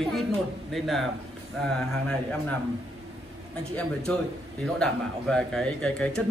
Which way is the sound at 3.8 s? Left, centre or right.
Centre.